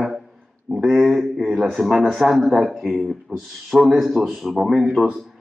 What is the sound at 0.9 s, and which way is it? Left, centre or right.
Speech, centre.